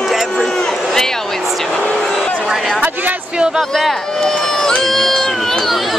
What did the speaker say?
Everything. They always do. How'd you guys feel about that?